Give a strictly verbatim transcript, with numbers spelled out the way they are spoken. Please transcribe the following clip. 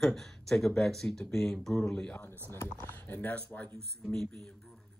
Take a back seat to being brutally honest, nigga. And that's why you see me being brutally